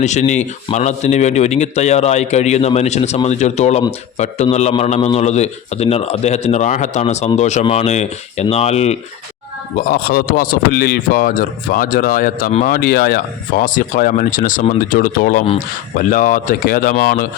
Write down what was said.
മനുഷ്യന് മരണത്തിന് വേണ്ടി ഒരുങ്ങിത്തയ്യാറായി കഴിയുന്ന മനുഷ്യനെ സംബന്ധിച്ചിടത്തോളം പെട്ടെന്നുള്ള മരണമെന്നുള്ളത് അദ്ദേഹത്തിന് റാഹത്താണ്, സന്തോഷമാണ്. എന്നാൽ ഫാജറായ തമ്മാടിയായ ഫാസിഖായ മനുഷ്യനെ സംബന്ധിച്ചിടത്തോളം വല്ലാത്ത ഖേദമാണ്.